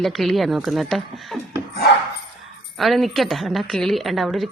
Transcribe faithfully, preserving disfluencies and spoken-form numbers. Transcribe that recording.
കിളിയാ നോക്കുന്ന കേട്ടോ. അവിടെ നിക്കട്ടെ. കണ്ടാ കിളി, കണ്ടാ അവിടെ ഒരു.